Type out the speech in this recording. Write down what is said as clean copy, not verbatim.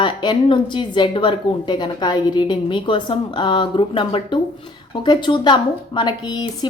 ఎన్ నుంచి జెడ్ వరకు ఉంటే కనుక ఈ రీడింగ్ మీకోసం, group number 2. Okay, చూద్దాము మనకి.